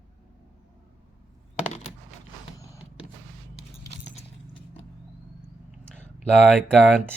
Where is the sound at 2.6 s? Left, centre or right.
Centre.